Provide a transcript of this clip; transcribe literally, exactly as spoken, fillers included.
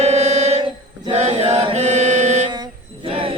ಜಯ ಹೇ.